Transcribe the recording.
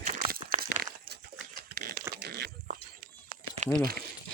Ayun oh.